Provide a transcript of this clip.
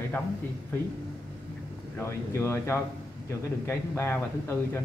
Đóng chi phí rồi chừa cái đường kế thứ ba và thứ tư cho.